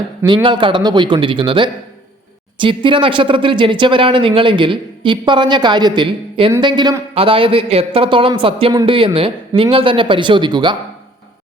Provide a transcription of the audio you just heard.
നിങ്ങൾ കടന്നുപോയിക്കൊണ്ടിരിക്കുന്നത്. ചിത്തിര നക്ഷത്രത്തിൽ ജനിച്ചവരാണ് നിങ്ങളെങ്കിൽ ഇപ്പറഞ്ഞ കാര്യത്തിൽ എന്തെങ്കിലും, അതായത് എത്രത്തോളം സത്യമുണ്ട് എന്ന് നിങ്ങൾ തന്നെ പരിശോധിക്കുക.